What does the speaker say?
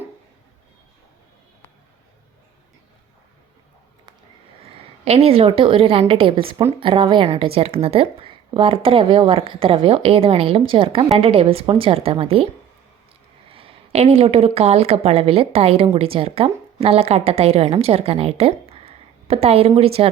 ഇനി ഇതിലോട്ട് ഒരു 2 ടേബിൾ സ്പൂൺ റവയാണ് കേട്ടോ ചേർക്കുന്നത്. വറുത്ത റവയോ വറുക്കാത്ത റവയോ ഏത് വേണമെങ്കിലും ചേർക്കാം. 2 ടേബിൾ സ്പൂൺ ചേർത്താൽ മതി. ഇനി ഇതിലോട്ടൊരു 1/4 കപ്പ് അളവിൽ തൈരും കൂടി ചേർക്കാം. നല്ല കട്ട തൈര് വേണം ചേർക്കാനായിട്ട്. ഇപ്പോൾ തൈരും കൂടി ചേർത്ത്.